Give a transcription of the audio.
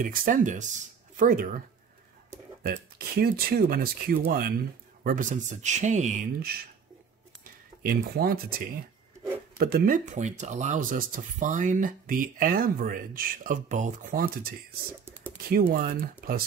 Extend this further that Q2 minus Q1 represents the change in quantity, but the midpoint allows us to find the average of both quantities, Q1 plus